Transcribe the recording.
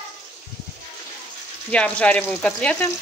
Я обжариваю котлеты.